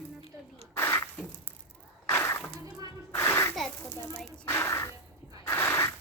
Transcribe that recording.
На тобі. Мені теж подобається.